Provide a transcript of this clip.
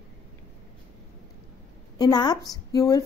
In apps, you will